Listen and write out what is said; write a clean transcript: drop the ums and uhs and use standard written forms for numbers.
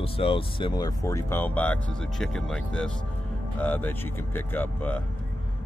Sells similar 40-pound boxes of chicken like this that you can pick up.